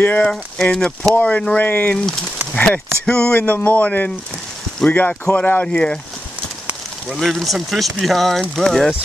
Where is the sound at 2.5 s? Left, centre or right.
Left.